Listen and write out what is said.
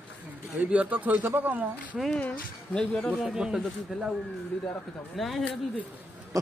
ଏଇ ବିୟର ତ ଥୋଇଥିବ କମ। ଏଇ ବିୟର ଗୋଟେ ତ ପିଇଥିଲେ ଆଉ ଦିଟା ରଖିଥିବ। ନାଇଁ, ସେଟା ପିଇ ଦେଇଛି।